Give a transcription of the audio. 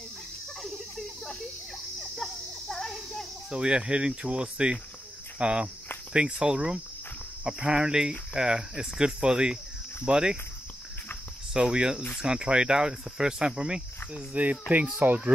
So we are heading towards the pink salt room. Apparently it's good for the body. So we are just gonna try it out. It's the first time for me. This is the pink salt room.